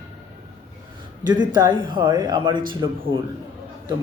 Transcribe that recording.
যদি তাই হয়, আমারই ছিল ভুল।